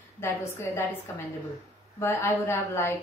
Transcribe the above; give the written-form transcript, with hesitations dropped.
That is commendable. But I would have liked